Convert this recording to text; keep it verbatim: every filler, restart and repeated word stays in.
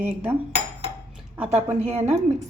एकदम. आता आपण हे आहे ना मिक्स.